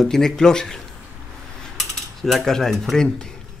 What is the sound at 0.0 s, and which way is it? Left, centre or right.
Speech, centre.